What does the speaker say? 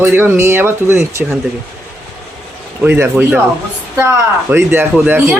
ওই দেখো মেয়ে আবার তুলে নিচ্ছে এখান থেকে। ওই দেখো, ওই দেখো, অবস্থা। ওই দেখো, দেখো।